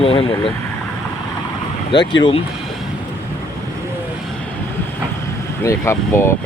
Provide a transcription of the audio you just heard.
ลงให้หมดเลย เหลือกี่หลุม นี่ครับบ่อ